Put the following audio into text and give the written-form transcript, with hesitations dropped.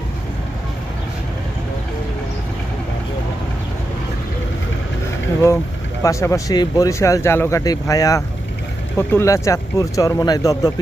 এবং পাশাপাশি বরিশাল ঝালকাঠি ভায়া ফতুল্লা চাঁদপুর চরমোনাই দপদপিয়া।